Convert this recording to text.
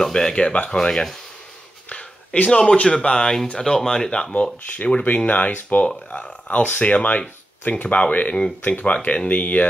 Not be able to get back on again. It's not much of a bind. I don't mind it that much. It would have been nice, but I'll see. I might think about it and think about getting the